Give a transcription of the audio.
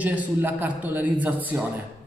Sulla cartolarizzazione.